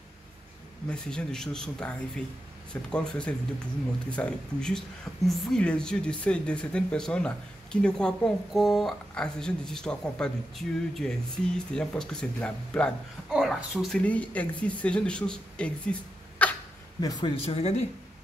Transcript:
Mais ce genre de choses sont arrivées. C'est pourquoi on fait cette vidéo pour vous montrer ça et pour juste ouvrir les yeux de certaines personnes qui ne croient pas encore à ce genre d'histoires qu'on parle de Dieu, Dieu existe, les gens pensent que c'est de la blague. Oh, la sorcellerie existe, ce genre de choses existent. Ah, mes frères et sœurs, regardez.